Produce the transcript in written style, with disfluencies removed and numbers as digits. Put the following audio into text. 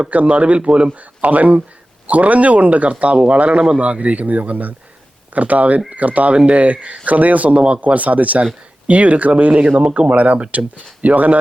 ഒക്കെ നടുവിൽ പോലും അവൻ കുറഞ്ഞുകൊണ്ട് കർത്താവ് വളരണമെന്ന് ആഗ്രഹിക്കുന്ന യോഹന്നാൻ. കർത്താവിന്റെ ഹൃദയം സ്വന്തമാക്കുവാൻ സാധിച്ചാൽ ഈ ഒരു കൃപയിലേക്ക് നമുക്കും വളരാൻ പറ്റും. യോഹന്നാൻ.